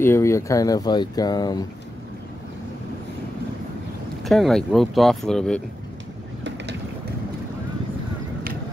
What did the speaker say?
Area kind of like roped off a little bit.